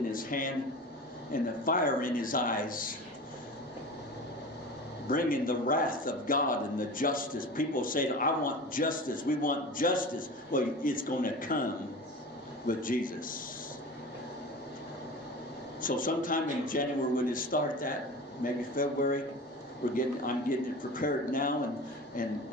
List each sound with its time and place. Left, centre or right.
0.1 s a man's voice: left
5.0 s a man's voice: left
12.6 s a man's voice: left
15.8 s a man's voice: left